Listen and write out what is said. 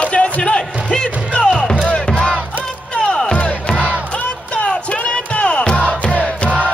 起来，ヒット！あったあった、全垒打！